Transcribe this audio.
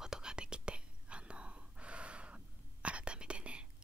ことができて、改めてね。